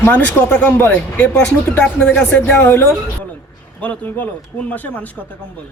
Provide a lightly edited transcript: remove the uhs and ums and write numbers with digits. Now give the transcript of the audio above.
মানুষ কথা কম বলে? এই প্রশ্ন উত্তরটা আপনাদের কাছে দেওয়া হলো। বলো, তুমি বলো, কোন মাসে মানুষ কথা কম বলে?